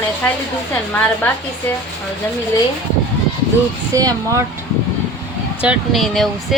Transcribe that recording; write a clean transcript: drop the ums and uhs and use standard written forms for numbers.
ખાઈ લીધું છે ને મારે બાકી છે, હવે જમી લઈએ. દૂધ છે, મઠ, ચટણી ને એવું છે.